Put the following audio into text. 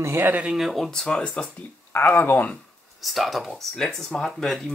Herr der Ringe, und zwar ist das die Aragorn Starterbox. Letztes Mal hatten wir die